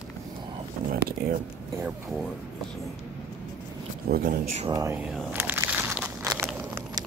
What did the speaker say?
I'm at the airport. So we're gonna try.